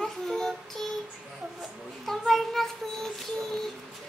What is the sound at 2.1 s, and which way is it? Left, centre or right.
Child singing, centre.